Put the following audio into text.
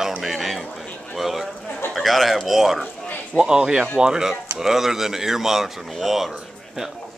I don't need anything. Well, I gotta have water. Well, oh yeah, water. But other than the ear monitor and the water, Yeah.